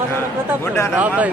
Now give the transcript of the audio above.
Godda.